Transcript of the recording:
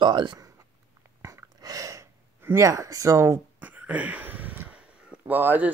Yeah, so, well, I just